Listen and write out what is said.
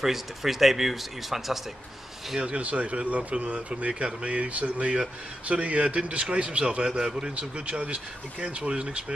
For his debut, he was fantastic. Yeah, I was going to say, for a lad from the academy, he certainly didn't disgrace himself out there, put in some good challenges against what is an experienced.